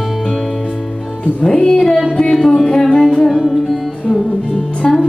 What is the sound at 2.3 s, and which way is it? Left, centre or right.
Music, centre.